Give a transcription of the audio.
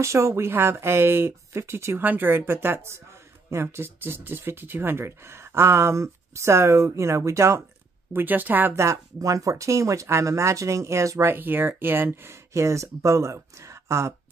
We have a 5200, but that's, you know, just 5200. So, you know, we just have that 114, which I'm imagining is right here in his bolo.